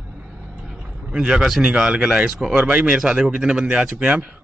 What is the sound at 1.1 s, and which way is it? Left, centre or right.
A man's voice, centre.